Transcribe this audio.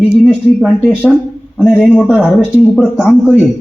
Indigenous tree plantation અને rain water harvesting ઉપર કામ કર્યું.